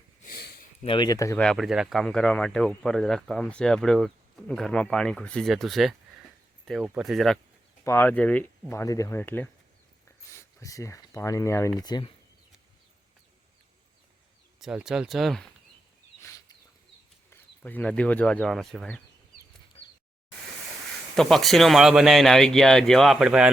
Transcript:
ને હવે જતા છે ભાઈ આપણે જરાક કામ કરવા માટે ઉપર. જરાક કામ છે, આપણે ઘરમાં પાણી ઘૂસી જતું છે, તે ઉપરથી જરાક પાળ જેવી બાંધી દેવું એટલે પછી પાણી નહીં આવે નીચે. ચાલ ચાલ ચાલ, પછી નદી જોવા જવાનો છે ભાઈ. તો પક્ષીનો માળો બનાવીને આવી ગયા જેવા આપણે ભાઈ.